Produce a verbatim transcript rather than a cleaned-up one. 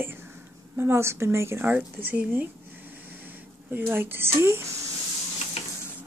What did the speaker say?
I've also been making art this evening. Would you like to see?